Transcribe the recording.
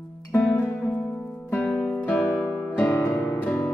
(no speech)